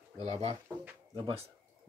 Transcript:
De la ba? De basta.